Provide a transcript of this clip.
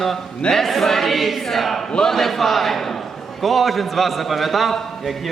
Не сваріться, бо не файно. Кожен з вас запам'ятав, як